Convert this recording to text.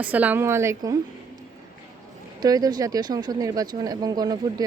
আসসালামু আলাইকুম। ত্রয়োদশ জাতীয় সংসদ নির্বাচন এবং গণভোট।